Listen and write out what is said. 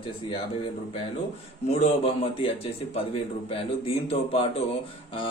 వచ్చేసి 50,000 రూపాయలు, మూడవ బహుమతి వచ్చేసి 10,000 రూపాయలు. దీంతో పాటు